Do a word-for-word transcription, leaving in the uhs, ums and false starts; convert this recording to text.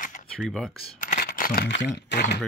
Three bucks, something like that. Wasn't very.